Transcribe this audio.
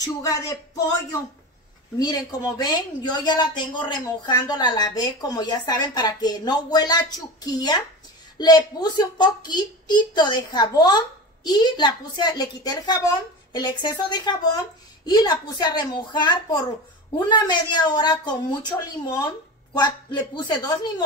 Pechuga de pollo. Miren, como ven, yo ya la tengo remojando, la lavé, como ya saben, para que no huela a chuquía. Le puse un poquitito de jabón y la puse, le quité el jabón, el exceso de jabón, y la puse a remojar por una media hora con mucho limón. Le puse 2 limones.